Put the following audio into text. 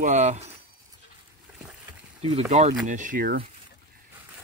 Do the garden this year.